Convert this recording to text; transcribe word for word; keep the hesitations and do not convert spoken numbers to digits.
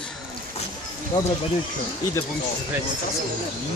Dobra, dwadzieścia. Idę, bo mi się.